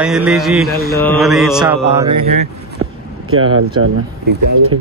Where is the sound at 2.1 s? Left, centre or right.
Right.